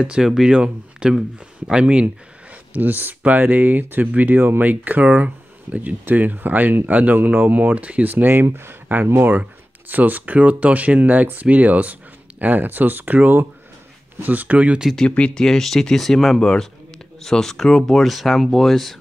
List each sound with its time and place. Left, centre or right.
0.0 s speech: right
2.7 s speech: right
6.0 s speech: right
8.0 s speech: right
8.8 s speech: right
14.2 s speech: right
15.0 s speech: left
15.3 s speech: centre